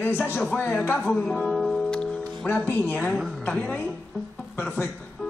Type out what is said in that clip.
El ensayo fue acá, fue una piña, ¿eh? ¿Estás bien ahí? Perfecto.